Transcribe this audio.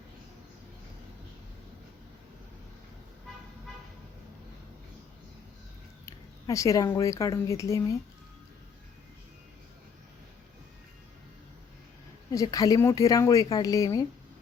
अशी रांगोळी काढून घेतली मी. म्हणजे खाली मोठी रांगोळी काढली आहे मी.